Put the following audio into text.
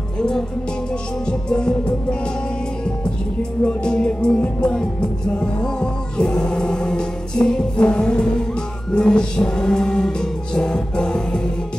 ไม่ว่าพรุ่งนี้เธอฉันจะเป็นอะไร ฉันยังรอดูอยากรู้เห็นวันของเธอ อย่า ทิ้งฝัน เมื่อฉันจากไป